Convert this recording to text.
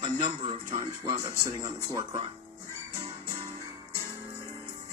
A number of times wound up sitting on the floor crying.